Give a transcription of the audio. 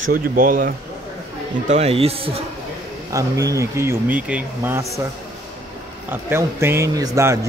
Show de bola. Então é isso. A Minnie aqui e o Mickey, massa. Até um tênis da Adidas.